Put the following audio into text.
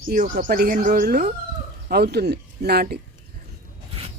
ఈ ఒక 15 రోజులు అవుతుంది నాటి.